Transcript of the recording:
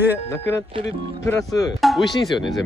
なくなってるプラス美味しいんですよね、全部。